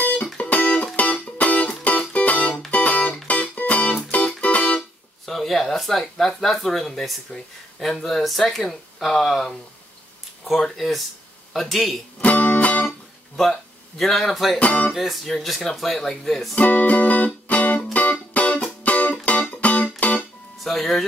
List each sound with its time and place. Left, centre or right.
0.0 s music: left
5.2 s speech: centre
10.6 s speech: centre
12.2 s music: left
13.4 s speech: centre
14.6 s speech: left
14.9 s speech: centre
16.5 s music: left
20.5 s music: centre